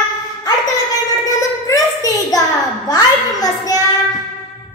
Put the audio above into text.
അടുത്തുള്ള bell button press ചെയ്യുക. Bye from Asna.